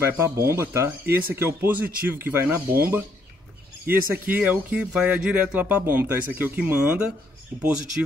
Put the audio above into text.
Vai pra bomba, tá? Esse aqui é o positivo que vai na bomba. E esse aqui é o que vai direto lá pra bomba, tá? Esse aqui é o que manda o positivo.